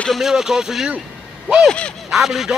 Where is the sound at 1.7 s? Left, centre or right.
Centre.